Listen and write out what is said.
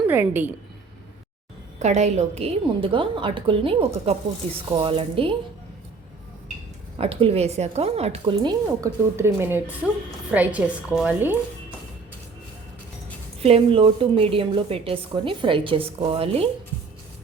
రండి. కడాయిలోకి ముందుగా అటుకుల్ని ఒక కప్పు తీసుకోవాలండి. అటుకులు వేసాక అటుకుల్ని ఒక 2-3 మినిట్స్ ఫ్రై చేసుకోవాలి. ఫ్లేమ్ లో టు మీడియంలో పెట్టేసుకొని ఫ్రై చేసుకోవాలి.